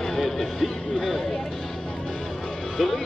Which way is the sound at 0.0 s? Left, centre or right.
Centre.